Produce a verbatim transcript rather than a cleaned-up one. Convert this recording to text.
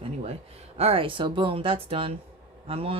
Anyway. All right, so boom, that's done. I'm on.